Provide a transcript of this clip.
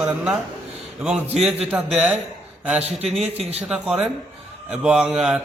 করেন না এবং যে যেটা দেয় সেটা নিয়ে চিকিৎসাটা করেন এবং।